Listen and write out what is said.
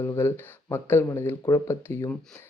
மக்கள் மனதில் குழப்பத்தையும்.